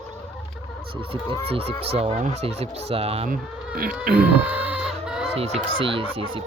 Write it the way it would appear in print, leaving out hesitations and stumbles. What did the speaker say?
41 42 43 44 40.